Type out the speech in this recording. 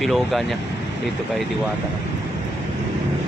Biloga niya dito kay Diwata, no?